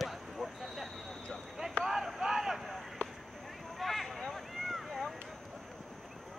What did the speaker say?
Good work. Good job.